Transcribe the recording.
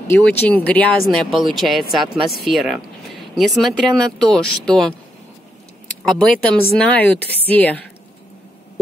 И очень грязная получается атмосфера. Несмотря на то, что об этом знают все.